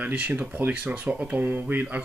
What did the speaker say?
Les chaînes de production, soit automobile.